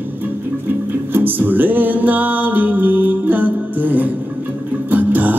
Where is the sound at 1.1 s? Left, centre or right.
Right.